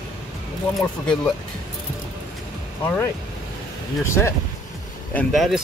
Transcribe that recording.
One more for good luck. All right, you're set. And that is